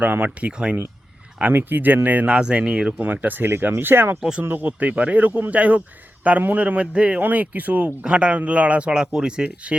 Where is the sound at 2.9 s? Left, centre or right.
Right.